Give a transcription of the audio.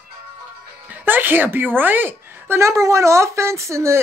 That can't be right. The number one offense in the